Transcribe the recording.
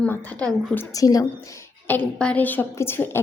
মাথাটা ঘুরছিল একবারে সব কিছু।